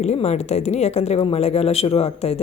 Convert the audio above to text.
ಮಾಡ್ತಾ ಇದ್ದೀನಿ. ಯಾಕಂದರೆ ಇವಾಗ ಮಳೆಗಾಲ ಶುರು ಆಗ್ತಾ ಇದೆ.